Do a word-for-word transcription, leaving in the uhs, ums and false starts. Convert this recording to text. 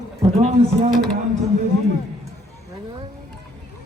ભગવાન સિયાવર રામચંદ્રજી.